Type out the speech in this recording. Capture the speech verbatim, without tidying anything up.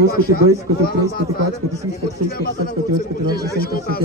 um, cinquenta e dois, cinquenta e três, cinquenta e quatro, cinquenta e cinco, cinquenta e seis, cinquenta e sete, cinquenta e oito, cinquenta e nove, sessenta, sessenta.